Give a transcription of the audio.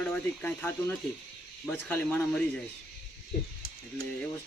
લડવાથી કાંઈ થતું નથી, બસ ખાલી માણસ મરી જાય છે. એટલે એ વસ્તુ.